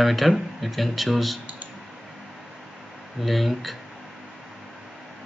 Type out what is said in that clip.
Parameter, you can choose link.